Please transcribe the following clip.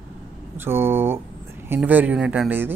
So Hindware unit అండి ఇది.